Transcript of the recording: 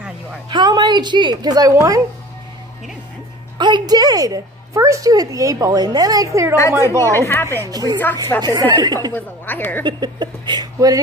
God, you are. How am I a cheat? Because I won? You didn't win. I did. First you hit the 8 ball, and then I cleared all my balls. That didn't even happen. We talked about this. That 8 ball was a liar. What did